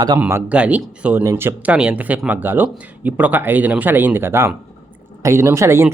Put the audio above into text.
మగ్గాలి. సో నేను చెప్తాను ఎంతసేపు మగ్గాలో. ఇప్పుడు ఒక 5 నిమిషాలు అయ్యింది కదా, 5 నిమిషాలు అయిన.